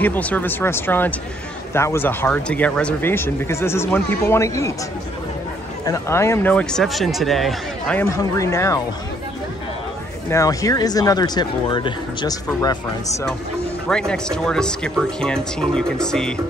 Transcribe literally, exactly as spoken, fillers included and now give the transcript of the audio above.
Table service restaurant. That was a hard to get reservation because this is when people want to eat. And I am no exception today. I am hungry now. Now here is another tip board just for reference. So right next door to Skipper Canteen, you can see.